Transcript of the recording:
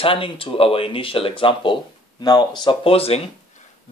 Turning to our initial example, now supposing